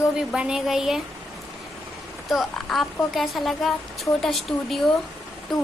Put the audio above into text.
भी बनेगा ही है। तो आपको कैसा लगा छोटा स्टूडियो?